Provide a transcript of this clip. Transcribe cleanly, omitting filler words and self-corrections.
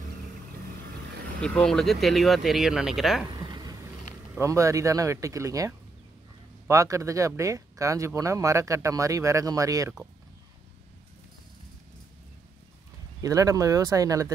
இப்போ உங்களுக்கு தெளிவாக தெரியும்னு நினைக்கிறேன். ரொம்ப அரிதான வெட்டுக்கிளிங்க. பார்க்குறதுக்கு அப்படியே காஞ்சி போன மரக்கட்டை மாதிரி விறகு மாதிரியே இருக்கும். இதில் நம்ம விவசாய நிலத்துல.